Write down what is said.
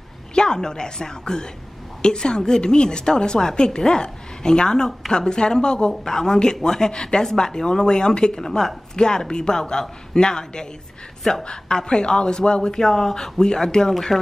Y'all know that sound good. It sound good to me in the store. That's why I picked it up. And y'all know Publix had them BOGO. Buy one, get one. That's about the only way I'm picking them up. It's gotta be BOGO nowadays. So I pray all is well with y'all. We are dealing with